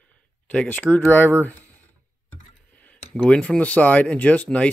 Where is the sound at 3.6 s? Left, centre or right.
Left.